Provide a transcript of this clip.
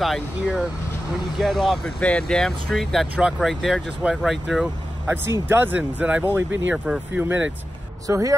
Sign here, when you get off at Vandam Street, that truck right there just went right through. I've seen dozens and I've only been here for a few minutes. So here